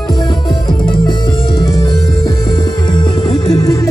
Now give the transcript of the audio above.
(no speech)